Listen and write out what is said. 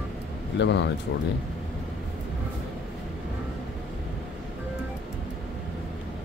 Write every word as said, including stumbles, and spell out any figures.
eleven hundred forty.